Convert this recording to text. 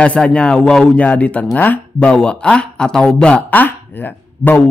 Biasanya wawunya di tengah, bawa'ah atau ba'ah ya.